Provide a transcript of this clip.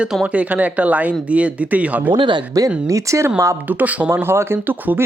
তোমাকে এখানে একটা লাইন দিয়ে দিতেই হবে। মনে রাখবে নিচের মাপ দুটো সমান হওয়া কিন্তু খুবই